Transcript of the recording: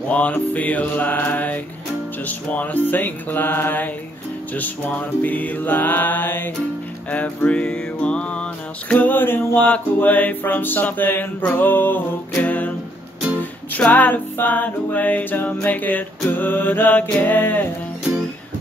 Wanna feel like, just wanna think like, just wanna be like everyone else. Couldn't walk away from something broken. Try to find a way to make it good again.